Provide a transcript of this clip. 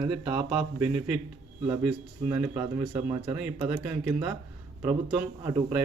Top of benefit లభిస్తుందని ప్రాథమిక సమాచారం. ఈ పథకం కింద ప్రభుత్వం అటు